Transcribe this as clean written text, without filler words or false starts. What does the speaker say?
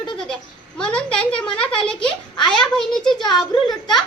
लुटत होते. म्हणून त्यांच्या मनात आले की आया बहिणीची जो आबरू लुटता.